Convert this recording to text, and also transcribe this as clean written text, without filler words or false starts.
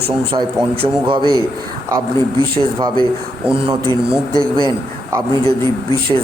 প্রশংসায় পঞ্চমুখ হবে। আপনি বিশেষভাবে উন্নতির মুখ দেখবেন। আপনি যদি বিশেষ।